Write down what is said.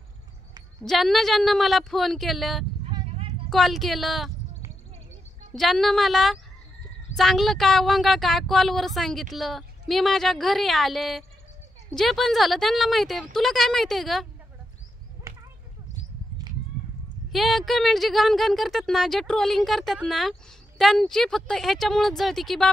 ज्यांना ज्यांना मला फोन केलं, कॉल केलं, ज्यांना मला चांगलं काय वांगळ काय कॉलवर सांगितलं, मी माझ्या घरी आले, जे पण झालं त्यांना माहिती आहे. तुला काय माहिती आहे ग? हे कमेंट जे घाण घाण करतात ना, जे ट्रोलिंग करतात ना, त्यांची फक्त ह्याच्यामुळेच जळती की बाबा.